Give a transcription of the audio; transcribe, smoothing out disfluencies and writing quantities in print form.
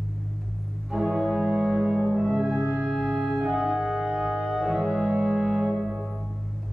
(no speech)